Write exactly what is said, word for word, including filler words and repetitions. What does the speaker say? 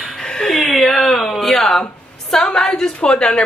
Yo. Yeah. Somebody just pulled down their